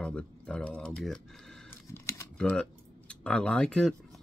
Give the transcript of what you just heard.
Probably about all I'll get. But I like it.